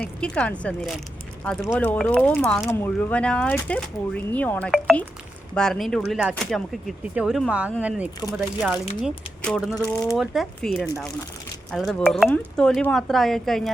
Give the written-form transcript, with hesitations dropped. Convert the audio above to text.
ഞെക്കി കാണിച്ചു തന്നില്ലേ, അതുപോലെ ഓരോ മാങ്ങ മുഴുവനായിട്ട് പുഴുങ്ങി ഉണക്കി ഭരണീന്റെ ഉള്ളിലാക്കിയിട്ട് നമുക്ക് കിട്ടിയിട്ട് ഒരു മാങ്ങ ഇങ്ങനെ നിൽക്കുമ്പോൾ ഈ അളിഞ്ഞ് തൊടുന്നത് പോലത്തെ ഫീൽ ഉണ്ടാവണം. അല്ലാതെ വെറും തൊലി മാത്രമായി കഴിഞ്ഞാൽ.